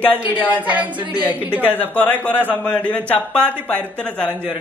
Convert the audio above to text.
കിടക്കാൻ കുറെ കുറെ സംഭവമുണ്ട്. ഇവൻ ചപ്പാത്തി പരുത്തുന്ന ചലഞ്ച്.